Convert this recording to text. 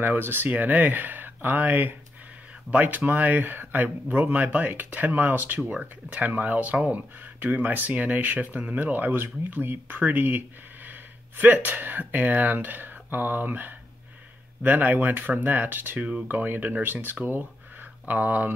When I was a CNA, I rode my bike 10 miles to work, 10 miles home, doing my CNA shift in the middle. I was really pretty fit. And then I went from that to going into nursing school.